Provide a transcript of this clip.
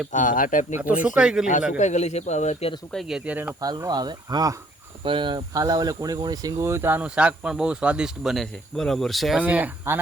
આ ટાઈપની કૂણી આ તો સુકાઈ ગયેલી લાગે. આ સુકાઈ ગયેલી છે, પણ હવે અત્યારે સુકાઈ ગઈ, અત્યારે એનો ફાલ ન આવે. પણ ફાલ આવે એટલે કૂણી કૂણી શીંગું હોય તો આનું શાક પણ બહુ સ્વાદિષ્ટ બને છે. બરાબર છે. અને પછી આના.